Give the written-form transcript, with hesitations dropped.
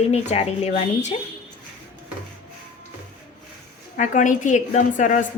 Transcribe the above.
ચારી લેવાની છે. આ કણીથી એકદમ સરસ.